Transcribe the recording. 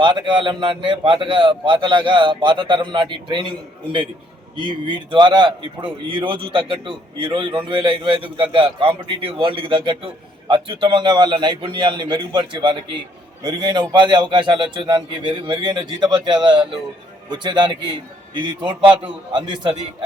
పాతకాలం నాటినే పాతలాగా పాత తరం నాటి ట్రైనింగ్ ఉండేది. వీటి ద్వారా ఇప్పుడు ఈ రోజు తగ్గట్టు, ఈ రోజు 2025కు తగ్గ కాంపిటేటివ్ వరల్డ్కి తగ్గట్టు అత్యుత్తమంగా వాళ్ళ నైపుణ్యాలని మెరుగుపరిచి వాళ్ళకి మెరుగైన ఉపాధి అవకాశాలు వచ్చేదానికి, మెరుగైన జీతభత్యాలు వచ్చేదానికి ఇది తోడ్పాటు అందిస్తుంది.